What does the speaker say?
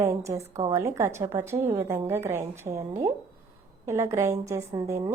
Grind చేసుకోవాలి. కచ్చాపచ్చ ఈ విధంగా గ్రైండ్ చేయండి. ఇలా గ్రైండ్ చేసిన దీన్ని